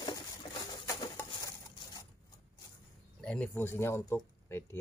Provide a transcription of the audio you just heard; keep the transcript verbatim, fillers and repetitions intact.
Nah, ini fungsinya untuk media.